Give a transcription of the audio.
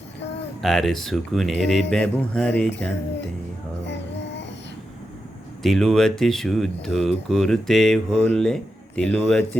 আর সুকুনের ব্যবহারে জানতে হয়। তিলুয়াতে শুদ্ধ করতে হলে, তিলুয়াতে।